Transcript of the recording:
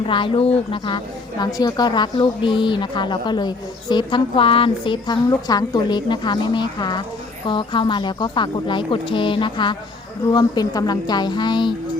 ร้ายลูกนะคะ บางเชือกก็รักลูกดีนะคะ เราก็เลย save ทั้งควาญ save ทั้งลูกช้างตัวเล็กนะคะแม่ๆคะก็เข้ามาแล้วก็ฝากกดไลค์กดแชร์นะคะ ร่วมเป็นกำลังใจให้